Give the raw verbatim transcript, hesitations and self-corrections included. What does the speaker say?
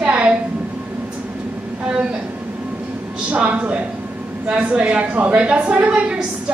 Guy, um, chocolate. That's what I got called, right? That's sort of like your